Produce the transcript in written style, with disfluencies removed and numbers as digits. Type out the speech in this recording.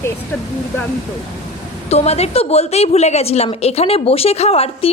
টেস্টটা দুর্দান্ত। তোমাদের তো বলতেই ভুলে গেছিলাম, এখানে বসে খাওয়ার।